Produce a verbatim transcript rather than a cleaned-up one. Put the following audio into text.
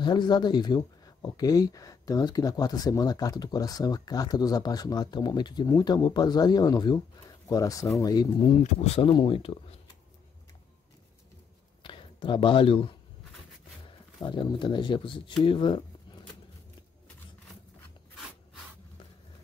Realizada aí, viu? Ok? Tanto que na quarta semana, a carta do coração, a carta dos apaixonados, é um momento de muito amor para os arianos, viu? Coração aí muito, pulsando muito. Trabalho, ariano, muita energia positiva.